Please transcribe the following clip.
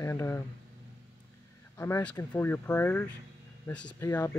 And I'm asking for your prayers, Mrs. PIB.